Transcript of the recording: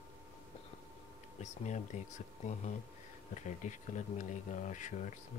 इसमें आप देख सकते हैं रेडिश कलर मिलेगा शर्ट्स में।